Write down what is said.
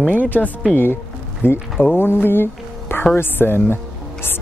May just be the only person.